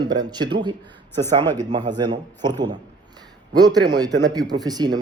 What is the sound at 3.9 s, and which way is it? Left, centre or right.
Speech, centre.